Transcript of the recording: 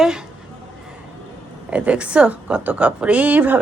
এই দেখছো কত কাপড় এইভাবে।